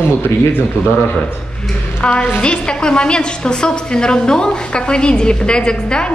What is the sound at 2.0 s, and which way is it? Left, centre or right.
A woman's voice, left.